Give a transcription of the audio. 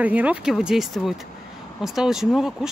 Тренировки действуют. Он стал очень много кушать.